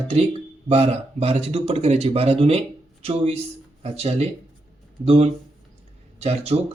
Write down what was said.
त्रिक 12, 12ची दुप्पट करायची, 12 दुने 24, हातचे आले 2, 4 चौक.